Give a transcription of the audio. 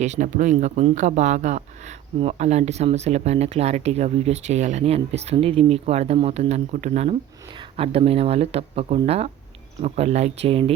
చేసినప్పుడు ఇంకా ఇంకా బాగా అలాంటి సమస్యలపైన క్లారిటీగా వీడియోస్ చేయాలని అనిపిస్తుంది. ఇది మీకు అర్థమవుతుంది అనుకుంటున్నాను. అర్థమైన వాళ్ళు తప్పకుండా ఒక లైక్ చేయండి.